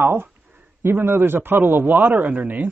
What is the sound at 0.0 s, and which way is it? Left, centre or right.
A man's voice, right.